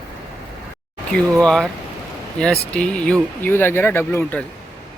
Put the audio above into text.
QRSTU, U దగ్గర W ఉంటుంది.